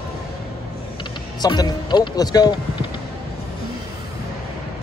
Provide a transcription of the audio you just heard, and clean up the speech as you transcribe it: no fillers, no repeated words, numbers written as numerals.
Something. Oh, let's go.